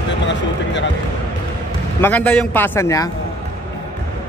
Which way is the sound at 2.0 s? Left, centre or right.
Centre.